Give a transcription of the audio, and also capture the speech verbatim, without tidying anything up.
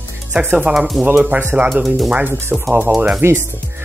Será que se eu falar o valor parcelado eu vendo mais do que se eu falar o valor à vista?